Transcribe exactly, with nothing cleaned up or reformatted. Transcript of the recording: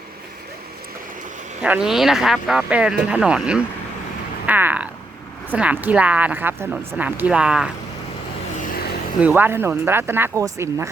แถวนี้นะครับก็เป็นถนน อ่า สนามกีฬานะครับ ถนนสนามกีฬา หรือว่าถนนรัตนโกสินทร์นะ